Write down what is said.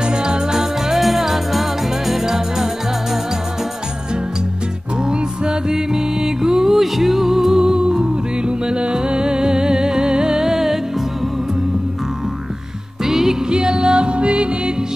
Cunzatimi cu ciuri lu me lettu, picchì alla fini